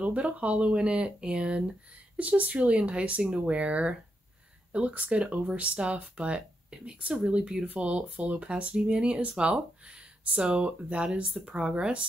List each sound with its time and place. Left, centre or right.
0.0 s speech: right